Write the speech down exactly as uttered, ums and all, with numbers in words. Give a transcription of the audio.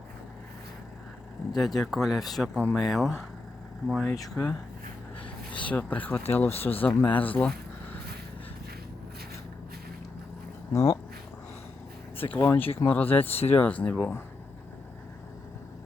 Дядя Коля все помив моєчкою. Все прихватило, все замерзло. Ну, циклончик, морозець серйозний був.